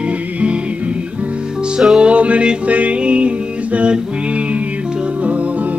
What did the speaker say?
So many things that we've done wrong.